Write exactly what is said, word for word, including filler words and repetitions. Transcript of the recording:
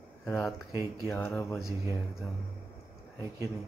रात के ग्यारह बज गए एकदम, है कि नहीं।